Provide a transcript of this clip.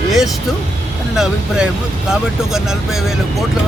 Waste అని నా అభిప్రాయము. కాబట్టి ఒక 40,000 కోట్ల.